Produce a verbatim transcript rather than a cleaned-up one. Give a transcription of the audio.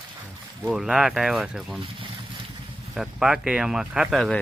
બહુ લાટ આવ્યા છે, પણ કાંઈક પાકે એમાં ખાતા જાય.